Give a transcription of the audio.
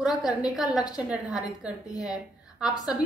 पूरा करने का लक्ष्य निर्धारित करती है। आप सभी।